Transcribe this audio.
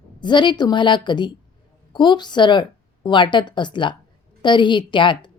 जरी तुम्हाला कधी खूप सरळ वाटत असला तरीही त्यात.